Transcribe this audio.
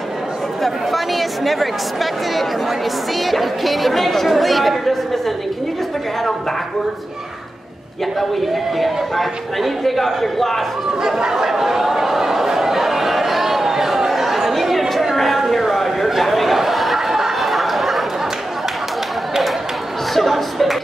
The funniest, never expected it, and when you see it, you can't even believe it. Roger doesn't miss anything. Can you just put your hat on backwards? Yeah, that way you can, yeah. All right. And I need to take off your glasses for just a second. I need you to turn around here, Roger. Yeah, there you go. So don't spit.